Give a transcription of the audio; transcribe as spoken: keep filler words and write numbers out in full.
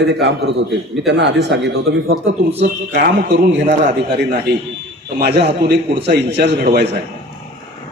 ते काम करत होते. मी त्यांना आधीच सांगितलं होतं, मी फक्त तुमचं काम करून घेणारा अधिकारी नाही, तर माझ्या हातून एक पुढचा इन्चार्ज घडवायचा आहे.